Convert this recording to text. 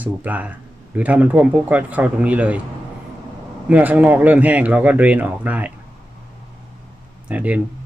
สู่ปลา หรือถ้ามันท่วมปุ๊บก็เข้าตรงนี้เลย เมื่อข้างนอกเริ่มแห้งเราก็ drain ออกได้ นะ drain.